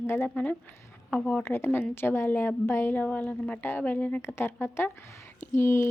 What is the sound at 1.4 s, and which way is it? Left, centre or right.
A woman's voice, left.